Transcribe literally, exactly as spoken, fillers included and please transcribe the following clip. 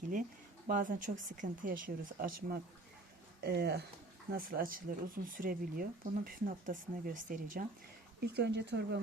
İlgili bazen çok sıkıntı yaşıyoruz. Açmak e, nasıl açılır, uzun sürebiliyor. Bunun püf noktasını göstereceğim. İlk önce torbamı